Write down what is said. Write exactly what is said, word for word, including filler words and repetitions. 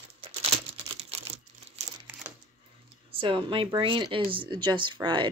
So my brain is just fried.